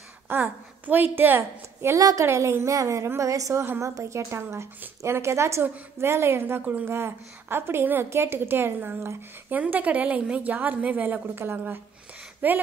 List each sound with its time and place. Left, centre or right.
0.3 s a woman's voice: right
2.0 s a woman's voice: right
2.2 s a woman's voice: right
6.6 s a woman's voice: right
6.9 s a woman's voice: right
9.6 s a woman's voice: right